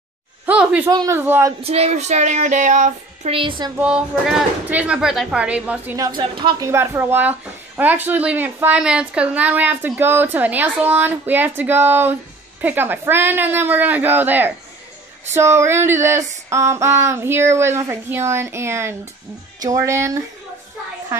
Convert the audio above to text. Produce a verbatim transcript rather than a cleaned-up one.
Hello, peace. Welcome to the vlog. Today we're starting our day off pretty simple. We're gonna, today's my birthday party. Most of you know because I've been talking about it for a while. We're actually leaving in five minutes because then we have to go to a nail salon. We have to go pick up my friend, and then we're gonna go there. So we're gonna do this. Um, I'm here with my friend Keelan and Jordan.